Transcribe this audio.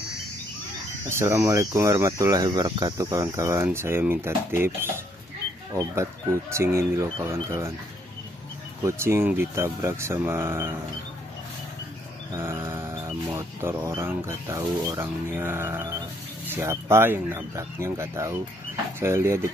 Assalamualaikum warahmatullahi wabarakatuh kawan-kawan. Saya minta tips obat kucing ini loh kawan-kawan. Kucing ditabrak sama motor orang, nggak tahu orangnya siapa yang nabraknya, nggak tahu. Saya lihat di